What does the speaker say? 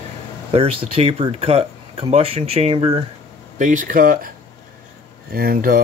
There's the tapered cut combustion chamber, base cut, and